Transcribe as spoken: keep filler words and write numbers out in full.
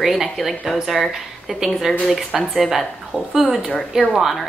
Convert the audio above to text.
And I feel like those are the things that are really expensive at Whole Foods or Erewhon or